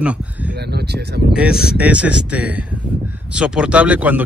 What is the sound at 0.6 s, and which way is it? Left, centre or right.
Speech, right.